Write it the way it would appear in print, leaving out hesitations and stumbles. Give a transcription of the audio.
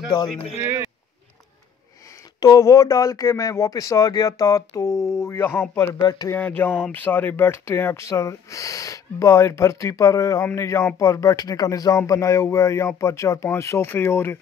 डालने। तो वो डाल के मैं वापस आ गया था। तो यहाँ पर बैठे हैं जहाँ हम सारे बैठते हैं अक्सर बाहर भर्ती पर। हमने यहाँ पर बैठने का निज़ाम बनाया हुआ है। यहाँ पर 4-5 सोफ़े और।